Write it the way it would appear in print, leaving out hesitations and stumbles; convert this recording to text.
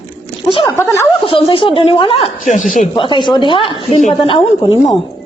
Unsa man patanawa ko sa unsay sud ni wala. Siya si Sud. Wa kay sud diha, din patanawon ko nimo.